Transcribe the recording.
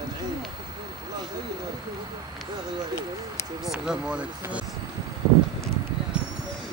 السلام عليكم.